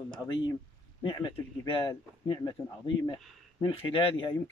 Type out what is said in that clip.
العظيم. نعمة الجبال نعمة عظيمة، من خلالها يمكن.